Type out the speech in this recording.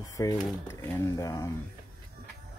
Failed and.